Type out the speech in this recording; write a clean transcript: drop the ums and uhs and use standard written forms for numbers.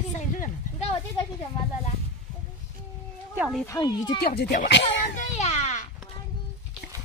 晒热了。你看我这个是什么的来？钓了一趟鱼就钓这钓完。对呀。